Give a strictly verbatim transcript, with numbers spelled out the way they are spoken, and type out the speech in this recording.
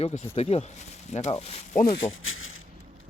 여기서 드디어 내가 오늘도.